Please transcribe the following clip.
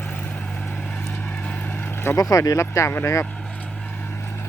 ก็บ่ค่อยได้รับจ้างปานใดครับ